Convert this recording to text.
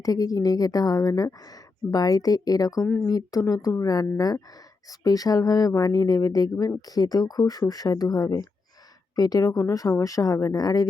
থেকে কিনে খেতে হবে না, বাড়িতে এরকম নিত্য নতুন রান্না স্পেশালভাবে বানিয়ে নেবে, দেখবেন খেতেও খুব সুস্বাদু হবে, পেটেরও কোনো সমস্যা হবে না। আর।